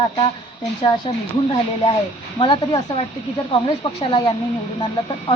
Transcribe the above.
आता त्यांच्या अशा निघून राहिलेल्या आहे. मला तरी असं वाटतं की जर काँग्रेस पक्षाला यांनी निवडून आणलं तर.